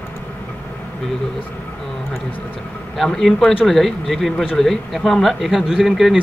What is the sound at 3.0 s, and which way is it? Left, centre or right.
Speech, centre.